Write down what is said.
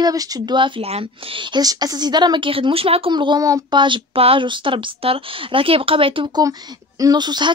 باش تشدوها في العام، حيت الأساتذة راه ما كيخدموش معكم ال roman page page وسطر بسطر، راه كيبقاو يعطيوكم النصوص.